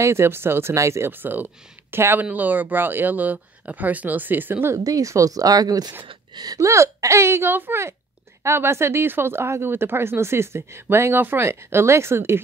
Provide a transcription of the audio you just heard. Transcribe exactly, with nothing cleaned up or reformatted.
Today's episode, tonight's episode, Calvin and Laura brought Ella a personal assistant. Look, these folks arguing with... Look, I ain't gonna front. I was about to say these folks argue with the personal assistant, but I ain't gonna front. Alexa, if